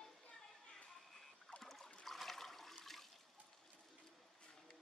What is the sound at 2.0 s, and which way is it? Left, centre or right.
Toilet flush, centre.